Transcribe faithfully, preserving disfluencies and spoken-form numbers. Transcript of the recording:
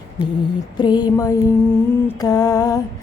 నీ ప్రేమ ఇంకా.